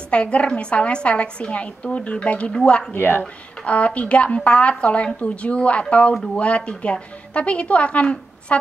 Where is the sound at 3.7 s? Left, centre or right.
Left.